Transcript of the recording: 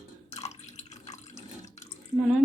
మనం.